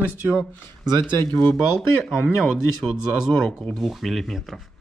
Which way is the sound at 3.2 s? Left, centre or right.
Centre.